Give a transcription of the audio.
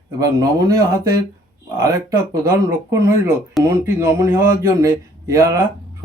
এবং নমনীয় হাতের আরেকটা প্রধান লক্ষণ হইল মনটি নমনীয় হওয়ার জন্যে এরা।